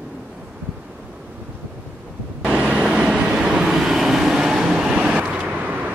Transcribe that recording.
(no speech)